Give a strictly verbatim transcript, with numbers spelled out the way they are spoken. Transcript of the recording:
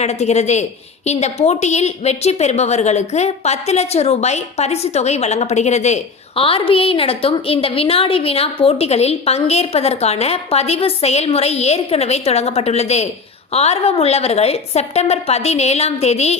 நடத்துகிறது. இந்த போட்டியில் வெற்றி பெறுபவர்களுக்கு பத்து லட்சம் ரூபாய் பரிசு தொகை வழங்கப்படுகிறது. ஆர்பிஐ நடத்தும் இந்த வினாடி வினா போட்டிகளில் பங்கேற்பதற்கான பதிவு செயல்முறை ஏற்கனவே தொடங்கப்பட்டுள்ளது. ஆர்வமுள்ளவர்கள் செப்டம்பர் பதினேழாம் தேதி.